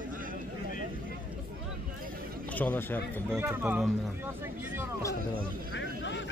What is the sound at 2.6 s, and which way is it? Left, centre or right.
Speech, centre.